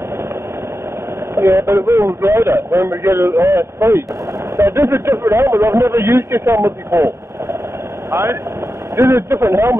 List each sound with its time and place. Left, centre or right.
1.3 s a man's voice: right
8.1 s a man's voice: right